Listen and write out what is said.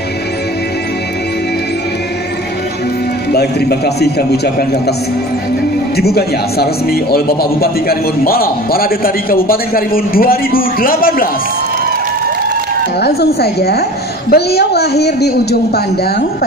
Baik, terima kasih kami ucapkan atas dibukanya secara resmi oleh Bapak Bupati Karimun Malam Parade Tari Kabupaten Karimun 2018. Langsung saja, beliau lahir di Ujung Pandang.